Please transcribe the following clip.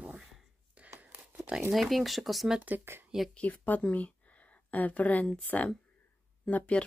Tutaj największy kosmetyk, jaki wpadł mi w ręce na pierwszy.